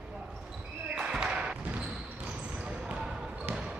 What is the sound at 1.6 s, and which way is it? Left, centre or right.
Basketball bounce, right.